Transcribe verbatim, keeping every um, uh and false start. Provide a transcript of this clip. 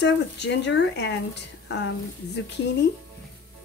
With ginger and um, zucchini.